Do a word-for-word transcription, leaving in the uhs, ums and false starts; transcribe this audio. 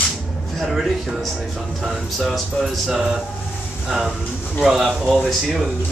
I've had a ridiculously fun time. So I suppose uh, um, Royal Albert Hall this year with.